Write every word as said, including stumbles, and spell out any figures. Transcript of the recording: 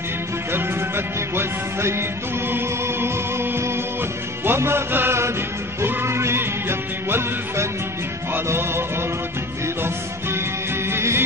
الكرمة والزيتون ومغاني الحرية والفن على أرض فلسطين.